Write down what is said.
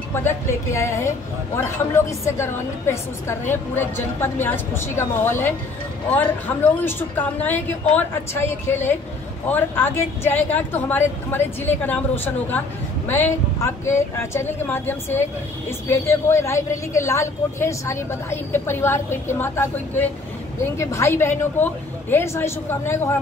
पदक लेके आया है और हम लोग इससे गर्वान्वित महसूस कर रहे हैं। पूरे जनपद में आज खुशी का माहौल है और हम लोगों की शुभकामनाएं हैं कि और अच्छा ये खेल है और आगे जाएगा तो हमारे जिले का नाम रोशन होगा। मैं आपके चैनल के माध्यम से इस बेटे को, रायबरेली के लाल को ढेर सारी बधाई, इनके परिवार को, इनके माता को, इनके भाई बहनों को ढेर सारी शुभकामनाएं। और।